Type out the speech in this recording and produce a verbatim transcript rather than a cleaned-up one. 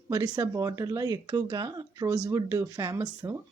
ఒరిస్సా బార్డర్లో ఎక్కువగా rosewood famous.